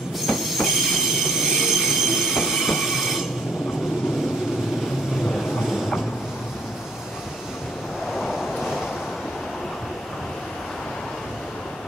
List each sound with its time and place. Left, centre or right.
0.3 s train: centre
5.5 s train: centre
8.1 s vehicle: centre